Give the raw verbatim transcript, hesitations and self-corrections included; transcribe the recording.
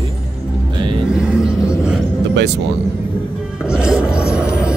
And the best one.